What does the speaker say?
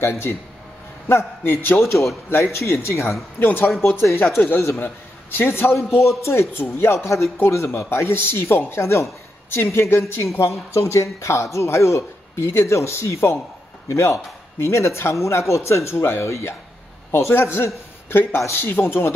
干净。那你久久来去眼镜行用超音波震一下，最主要是什么呢？其实超音波最主要它的功能是什么？把一些细缝，像这种镜片跟镜框中间卡住，还有鼻垫这种细缝，有没有？里面的藏污纳垢震出来而已啊。哦，所以它只是可以把细缝中的。